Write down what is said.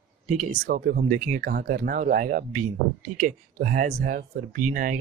ठीक है, इसका उपयोग हम देखेंगे कहाँ करना है, और आएगा बीन। ठीक है, तो हैज़ have फिर बीन आएगा।